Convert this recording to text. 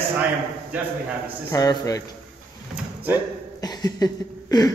I am definitely happy. Perfect. That's it.